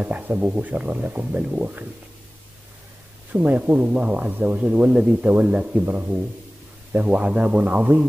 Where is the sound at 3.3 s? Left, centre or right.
Right.